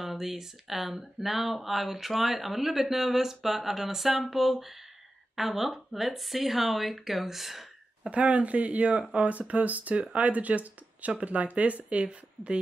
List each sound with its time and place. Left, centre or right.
0.0 s speech: centre
8.1 s speech: right